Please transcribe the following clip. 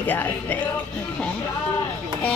I think. Okay.